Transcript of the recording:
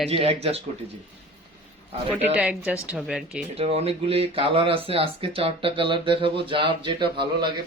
জি, adjust কোটি, জি। আর কোটিটা adjust হবে আর কি। এটার অনেকগুলি কালার আছে, আজকে চারটা কালার দেখাবো, যার যেটা ভালো লাগে।